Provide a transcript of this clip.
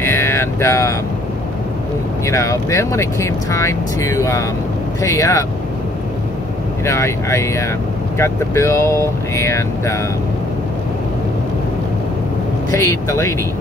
And, you know, then when it came time to pay up, you know, I got the bill and paid the lady.